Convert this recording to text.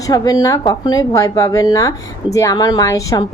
হবেন না, কখনোই ভয় পাবেন না যে আমার মায়ের সম্পত্তি।